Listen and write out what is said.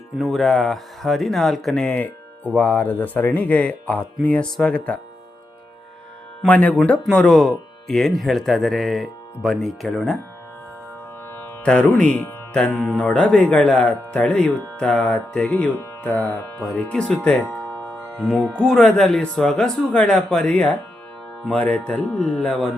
114ನೇ ವಾರದ ಸರಣಿಗೆ ಆತ್ಮೀಯ ಸ್ವಾಗತ. ಮಾನ್ಯ ಗುಂಡಪ್ಪನವರು ಏನು ಹೇಳ್ತಾ ಇದ್ದಾರೆ, ಬನ್ನಿ ಕೇಳೋಣ. ತರುಣಿ ತನ್ನೊಡವೆಗಳ ತಳೆಯುತ್ತಾ ತೆಗೆಯುತ್ತಾ ಪರಿಕಿಸುತ್ತೆ, ಮುಕುರದಲ್ಲಿ ಸೊಗಸುಗಳ ಪರಿಯ ಮರೆತೆಲ್ಲವನ್ನು.